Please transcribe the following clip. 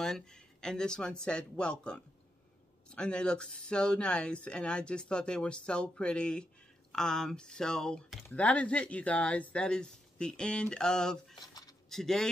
And this one said welcome. And they look so nice, and I just thought they were so pretty. So that is it, you guys. That is the end of today.